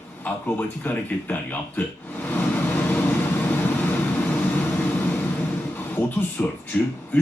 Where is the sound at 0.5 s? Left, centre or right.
Left.